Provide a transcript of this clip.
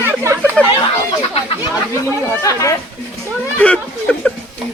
ঘর থেকে।